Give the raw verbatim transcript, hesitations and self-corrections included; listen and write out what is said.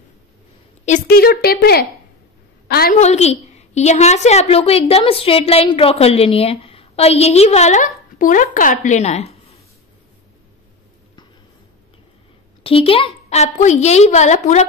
इसकी जो टिप है आर्म होल की, यहां से आप लोगों को एकदम straight line draw कर लेनी है और यही वाला पूरा काट लेना है, ठीक है। आपको यही वाला पूरा।